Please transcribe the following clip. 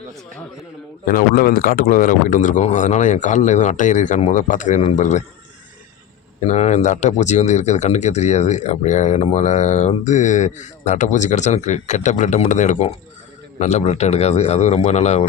ஏன்னா உள்ளே வந்து காட்டுக்குள்ளே வேறு போயிட்டு வந்திருக்கோம். அதனால் என் காலில் எதுவும் அட்டை ஏறி இருக்கான்னு முதல் பார்த்துக்கிறேன் நண்பர்களே. ஏன்னா இந்த அட்டைப்பூச்சி வந்து இருக்கிறது கண்ணுக்கே தெரியாது. அப்படி நம்மளை வந்து இந்த அட்டைப்பூச்சி கடிச்சாலும் கெட்ட பிளட்டை மட்டும் தான் எடுக்கும், நல்ல பிளட்டை எடுக்காது. அதுவும் ரொம்ப நல்லா ஒரு.